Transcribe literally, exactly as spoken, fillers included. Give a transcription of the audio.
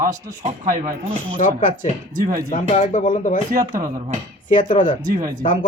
ঘাসটা সব খাই ভাই, কোনো সমস্যা নেই। সব খাচ্ছে। জি ভাই, জি। দামটা আরেকবার বলেন তো ভাই। ছিয়াত্তর হাজার ভাই। ছিয়াত্তর হাজার। জি ভাই, জি। দাম।